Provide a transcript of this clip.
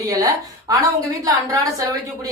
முடியல. ஆனா உங்க வீட்டுல அன்றாட செலவழிக்கக்கூடிய